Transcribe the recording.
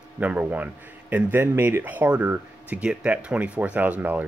number one, and then made it harder to get that $24,000